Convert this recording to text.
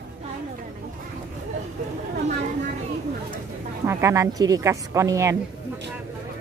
Makanan ciri khas Konien.